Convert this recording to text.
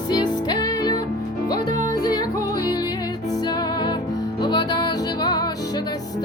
Є скеля, вода, з якої лється, вода жива, що дасть.